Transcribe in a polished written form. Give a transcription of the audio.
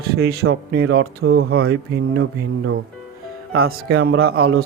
সেই স্বপ্নের অর্থ হয় ভিন্ন ভিন্ন। আজকে আমরা।